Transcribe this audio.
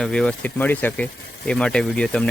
વ્યવસ્થિત મળી શકે એ માટે વિડીયો તમને.